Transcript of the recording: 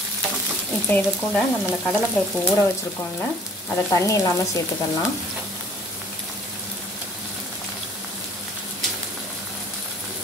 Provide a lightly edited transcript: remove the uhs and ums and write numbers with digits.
இப்போ இது கூட நம்ம இந்த கடலைப்பருப்பு ஊற வச்சுருக்கோம்ல, அதை தண்ணி இல்லாமல் சேர்த்துக்கலாம்.